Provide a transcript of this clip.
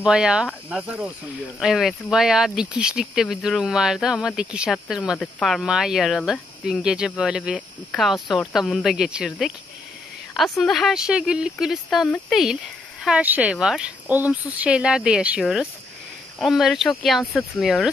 Bayağı nazar olsun diyorum. Evet, bayağı dikişlik de bir durum vardı ama dikiş attırmadık. Parmağı yaralı. Dün gece böyle bir kaos ortamında geçirdik. Aslında her şey güllük gülistanlık değil. Her şey var. Olumsuz şeyler de yaşıyoruz. Onları çok yansıtmıyoruz.